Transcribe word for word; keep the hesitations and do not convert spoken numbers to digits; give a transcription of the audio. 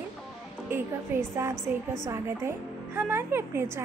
एक बार फिर से आप सभी का स्वागत है हमारे अपने चैनल।